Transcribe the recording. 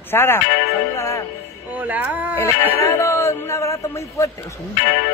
Sara, salúdala. Hola. Elena Grado, un abrazo muy fuerte.